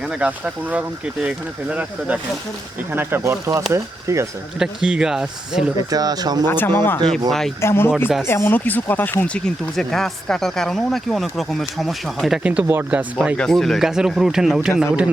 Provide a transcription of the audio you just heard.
এখানে গাছটা কোনো রকম কেটে এখানে ফেলে রাখতে দেখেন, এখানে একটা গর্ত আছে, ঠিক আছে। এটা কি গাছ ছিল? এটা সম্ভবত আচ্ছা মামা, এ ভাই, বট গাছ। এমনও কিছু কথা শুনছি কিন্তু যে গাছ কাটার কারণেও নাকি অনেক রকমের সমস্যা হয়। এটা কিন্তু বট গাছ ভাই। গাছ ছিল এটা। গাছের উপর উঠেন না, উঠেন না, উঠেন।